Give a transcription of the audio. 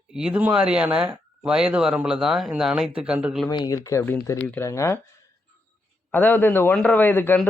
இது மாதிரியான வயது வரம்பில் தான் இந்த அனைத்து கன்றுகளுமே இருக்குது அப்படின்னு தெரிவிக்கிறாங்க. அதாவது இந்த 1.5 வயது கன்று.